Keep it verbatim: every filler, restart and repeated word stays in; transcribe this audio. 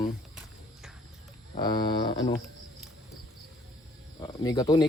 Uh, ano, uh, Megatonic.